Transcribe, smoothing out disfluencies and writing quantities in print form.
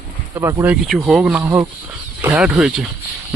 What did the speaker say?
বাঁকুড়ায় কিছু হোক না হোক, ফ্ল্যাট হয়েছে।